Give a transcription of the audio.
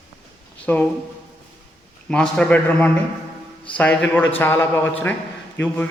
So master bedroom అండి. సైజులు కూడా చాలా బాగా వచ్చినాయి. యూపీ.